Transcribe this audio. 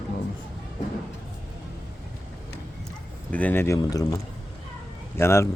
Olur. Bir de ne diyor bu duruma? Yanar mı?